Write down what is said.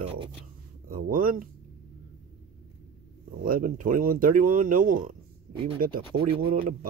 A 1, 11, 21, 31, no 1. We even got the 41 on the bottom.